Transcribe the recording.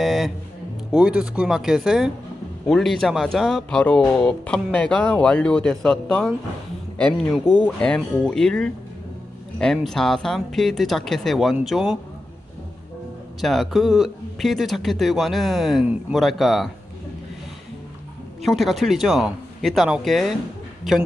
올드스쿨 마켓에 올리자마자 바로 판매가 완료됐었던 M65, M51, M43 필드 자켓의 원조. 자, 그 필드 자켓들과는 뭐랄까 형태가 틀리죠. 일단 어깨.